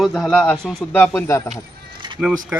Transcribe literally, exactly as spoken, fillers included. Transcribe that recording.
झाला असून सुद्धा आपण जात आहात. नमस्कार.